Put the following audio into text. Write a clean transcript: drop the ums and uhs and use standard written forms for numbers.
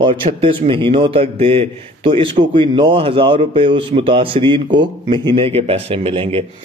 और 36 महीनों तक दे तो इसको कोई 9,000 रुपये उस मुतासरीन को महीने के पैसे मिलेंगे।